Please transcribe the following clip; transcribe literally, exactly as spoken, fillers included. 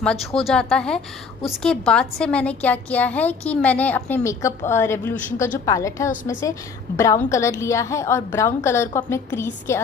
Smudge हो जाता है। उसके बाद से मैंने क्या किया है कि मैंने अपने मेकअप रेवोल्यूशन का जो पैलेट है उसमें से ब्राउन कलर लिया है और ब्राउन कलर को अपने क्रीज के।